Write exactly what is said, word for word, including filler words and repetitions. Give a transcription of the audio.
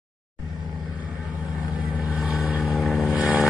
(no speech)